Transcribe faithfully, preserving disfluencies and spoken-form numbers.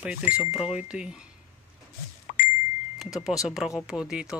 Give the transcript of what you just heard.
Pa ito, sobra ko ito eh. Ito po, sobra ko po dito.